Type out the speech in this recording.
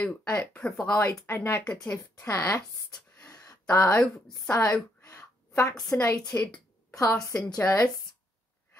provide a negative test though. So vaccinated passengers.